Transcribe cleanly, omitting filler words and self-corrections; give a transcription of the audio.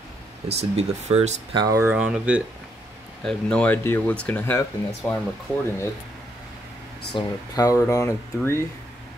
This would be the first power on of it. I have no idea what's gonna happen, that's why I'm recording it. So I'm gonna power it on in 3,